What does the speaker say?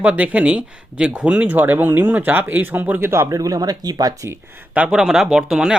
একবার দেখে নিই যে ঘূর্ণিঝড় এবং নিম্নচাপ এই সম্পর্কিত আপডেটগুলি আমরা কি পাচ্ছি। তারপর আমরা বর্তমানে।